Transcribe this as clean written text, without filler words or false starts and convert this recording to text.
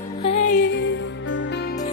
回忆。